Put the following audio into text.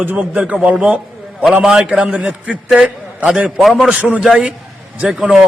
যুবকদেরকে বলবো, ওলামায়ে কেরামদের নেতৃত্বে তাদের পরামর্শ অনুযায়ী যে কোনো।